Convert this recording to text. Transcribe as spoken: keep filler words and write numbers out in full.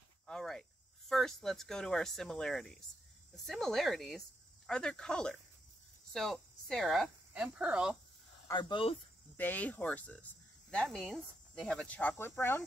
All right, first let's go to our similarities. The similarities are their color. So Sarah and Pearl are both bay horses. That means they have a chocolate brown